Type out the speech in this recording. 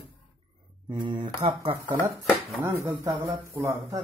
Капкакталат, анан кыл тагылат, кулагы.